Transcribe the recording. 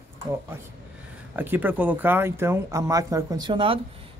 Ó, aqui. Aqui para colocar, então, a máquina ar-condicionado.